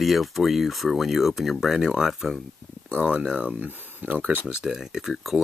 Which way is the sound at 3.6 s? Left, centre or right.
Right.